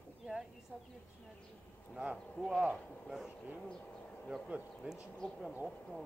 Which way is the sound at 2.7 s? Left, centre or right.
Centre.